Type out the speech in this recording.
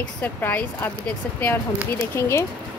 एक सरप्राइज़ आप भी देख सकते हैं और हम भी देखेंगे।